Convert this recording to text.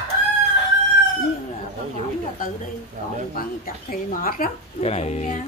Như là con là tự đi, còn con cặp thì mệt lắm. Cái này.